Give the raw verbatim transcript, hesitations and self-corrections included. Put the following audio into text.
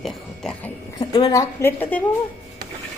দেখো, দেখাই। এবার রাখ, প্লেটটা দেবো।